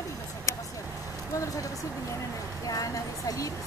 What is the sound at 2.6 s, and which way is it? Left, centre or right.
Speech, left.